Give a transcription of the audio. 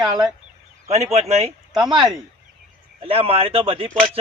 હાલે. કની પોચ નહીં? તમારી. એટલે આ મારી તો બધી પોચ.